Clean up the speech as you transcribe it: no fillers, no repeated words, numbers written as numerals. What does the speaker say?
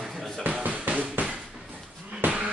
Kan.